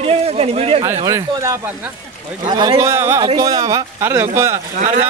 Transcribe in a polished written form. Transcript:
ඔක්කොම දාපන්. ඔක්කොම දාපන්, ඔක්කොම දාපන්. හරිද? ඔක්කොම හරි.